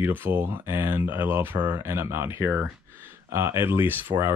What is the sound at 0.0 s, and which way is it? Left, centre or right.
Speech, right.